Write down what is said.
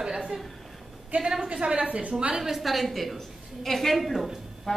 Saber hacer. ¿Qué tenemos que saber hacer? Sumar y restar enteros. Ejemplo.